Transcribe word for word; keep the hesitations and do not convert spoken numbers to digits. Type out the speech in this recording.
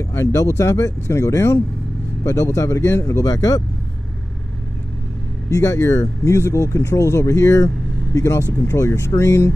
I double tap it, it's gonna go down. If I double tap it again, it'll go back up. You got your musical controls over here. You can also control your screen.